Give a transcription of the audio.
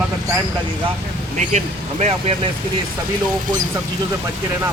सा टाइम लगेगा, लेकिन हमें अवेयरनेस के लिए सभी लोगों को इन सब चीज़ों से बच के रहना।